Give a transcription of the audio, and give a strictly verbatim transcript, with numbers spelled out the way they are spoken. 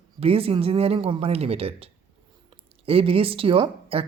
Bridge engineering company limited. এই ব্রিজটিও এক।